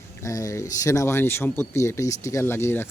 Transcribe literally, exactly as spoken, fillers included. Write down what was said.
সেনাবাহিনীর সম্পত্তি একটা স্টিকার লাগিয়ে রাখছে।